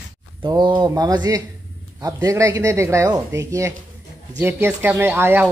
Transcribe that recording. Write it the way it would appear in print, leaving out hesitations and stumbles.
तो मामा जी, आप देख रहे हैं कि नहीं देख रहे हो? देखिए, JPS का मैं आया।